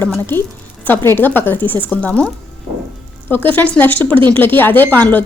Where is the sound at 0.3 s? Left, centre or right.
Left.